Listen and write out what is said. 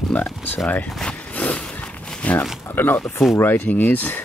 That. So I don't know what the full rating is.